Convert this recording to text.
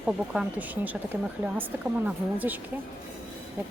По бокам, точніше, такими хлястиками на гудзички. Як